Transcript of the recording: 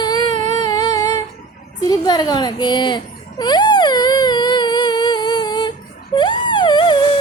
சிரிப்பா இருக்கா உனக்கு?